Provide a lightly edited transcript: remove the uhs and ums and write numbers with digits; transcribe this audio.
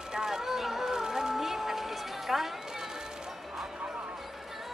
김우현님 앉아 계십니까?